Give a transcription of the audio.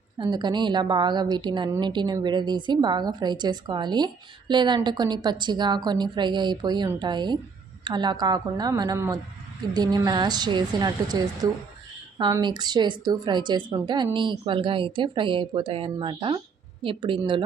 అందుకని ఇలా బాగా వీటిని అన్నిటిని విడదీసి బాగా ఫ్రై చేసుకోవాలి. లేదంటే కొన్ని పచ్చిగా కొన్ని ఫ్రై అయిపోయి ఉంటాయి. అలా కాకుండా మనం దీన్ని మ్యాష్ చేసినట్టు చేస్తూ మిక్స్ చేస్తూ ఫ్రై చేసుకుంటే అన్నీ ఈక్వల్గా అయితే ఫ్రై అయిపోతాయి అన్నమాట. ఇప్పుడు ఇందులో.